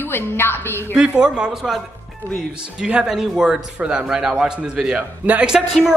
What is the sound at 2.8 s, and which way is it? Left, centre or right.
A man's voice, centre.